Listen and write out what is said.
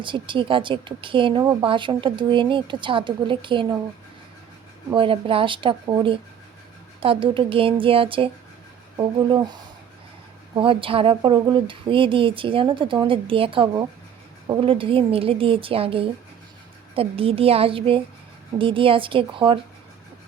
ঠিক আছে, একটু খেয়ে নেবো, বাসনটা ধুয়ে নিয়ে একটু ছাতু গুলে খেয়ে নেবো। বয়রা ব্রাশটা করে তার দুটো গেঞ্জি আছে, ওগুলো ঘর ঝাড়ার পর ওগুলো ধুয়ে দিয়েছি, জানো তো, তোমাদের দেখাবো। ওগুলো ধুয়ে মেলে দিয়েছি আগেই। তা দিদি আসবে, দিদি আজকে ঘর।